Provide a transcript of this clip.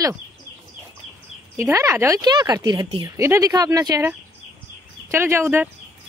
चलो इधर आ जाओ, क्या करती रहती हो, इधर दिखाओ अपना चेहरा, चलो जाओ उधर।